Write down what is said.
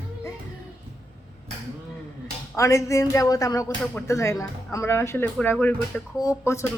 অনেকদিন যাবত আমরা কোথাও ঘুরতে যাই না। আমরা আসলে ঘোরাঘুরি করতে খুব পছন্দ।